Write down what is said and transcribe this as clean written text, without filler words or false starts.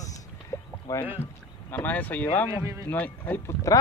Bueno, nada más eso llevamos. No hay.